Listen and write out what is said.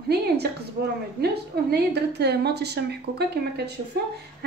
هنايا عندي قزبور ومعدنوس، وهنايا درت مطيشه محكوكه كما كتشوفوا.